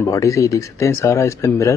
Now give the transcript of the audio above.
Body से ये देख सकते हैं सारा इस पे मिरर।